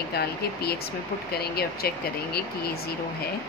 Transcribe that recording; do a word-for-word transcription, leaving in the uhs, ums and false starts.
निकाल के P x में पुट करेंगे और चेक करेंगे कि ये ज़ीरो है।